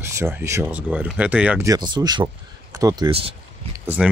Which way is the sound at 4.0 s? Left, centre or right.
Centre.